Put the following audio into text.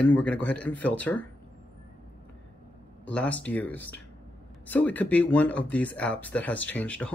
And we're gonna go ahead and filter. Last used. So it could be one of these apps that has changed the home.